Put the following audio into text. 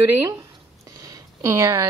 Beauty. And